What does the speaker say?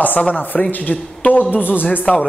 Passava na frente de todos os restaurantes.